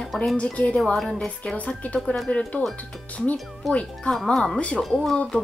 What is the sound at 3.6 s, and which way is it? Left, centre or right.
A woman's voice, centre.